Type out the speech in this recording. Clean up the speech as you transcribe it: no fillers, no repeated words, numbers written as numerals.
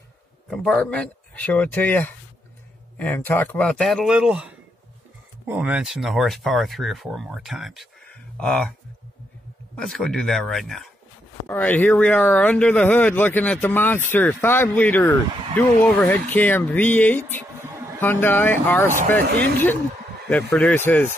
compartment, show it to you, and talk about that a little. We'll mention the horsepower 3 or 4 more times. Let's go do that right now. All right, here we are under the hood looking at the monster 5-liter dual overhead cam V8 Hyundai R-Spec engine that produces